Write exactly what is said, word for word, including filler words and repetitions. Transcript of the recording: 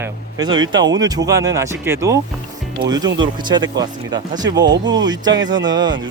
그래서 일단 오늘 조과는 아쉽게도 뭐 요 정도로 그쳐야 될 것 같습니다. 사실 뭐 어부 입장에서는.